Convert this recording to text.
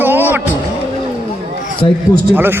Side পোস্টে। ভালো।